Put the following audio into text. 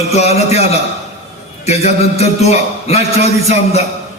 तो आला ते आला, त्याच्यानंतर तो राष्ट्रवादीचा आमदार.